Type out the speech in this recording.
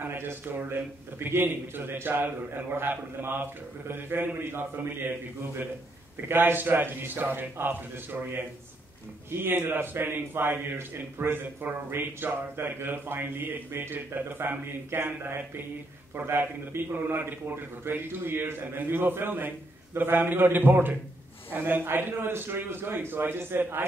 And I just told him the beginning, which was their childhood, and what happened to them after. Because if anybody's not familiar, if you Google it, the guy's tragedy started after the story ends. He ended up spending 5 years in prison for a rape charge that a girl finally admitted that the family in Canada had paid for that thing. The people were not deported for 22 years, and when we were filming, the family got deported. And then I didn't know where the story was going, so I just said, I